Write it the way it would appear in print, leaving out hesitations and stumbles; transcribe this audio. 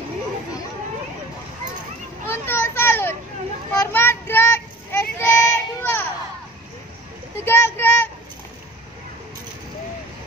Untuk salut, hormat gerak SD 2. Tegak gerak.